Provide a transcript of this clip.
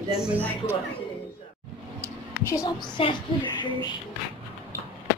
She's obsessed with Hershey.